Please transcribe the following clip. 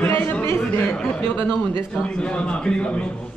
ぐらいのペースでタピオカ飲むんですか？